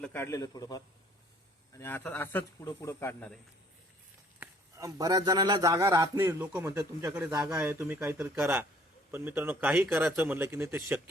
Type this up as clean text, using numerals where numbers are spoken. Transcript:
काढलेलं थोडंफार आणि आता असंच पुढं पुढं काढणार आहे. बऱ्याच जणांना जागा राहत नाही. लोक म्हणतात तुमच्याकडे जागा आहे, तुम्ही काहीतरी करा. पण मित्रांनो, काही करायचं म्हणलं की नाही ते शक्य.